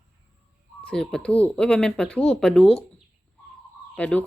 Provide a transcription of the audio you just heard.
ซื้อปลาทูโอ้ยบ่แม่นปลาทูปลาดุกปลาดุก